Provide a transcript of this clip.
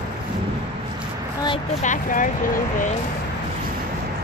I like the backyard's really big.